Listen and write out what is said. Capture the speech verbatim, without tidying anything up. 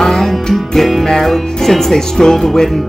Trying to get married since they stole the wedding.